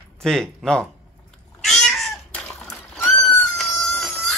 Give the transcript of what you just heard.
Sí, no.